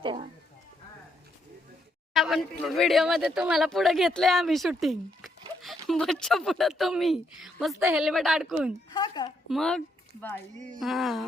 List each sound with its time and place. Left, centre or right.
0.0 s speech: centre
2.1 s speech: centre
8.9 s a woman's voice: centre
9.5 s speech: centre